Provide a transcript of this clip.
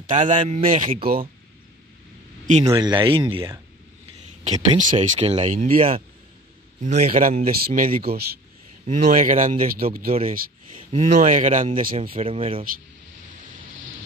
En México y no en la India? ¿Qué pensáis? ¿Que en la India no hay grandes médicos, no hay grandes doctores, no hay grandes enfermeros?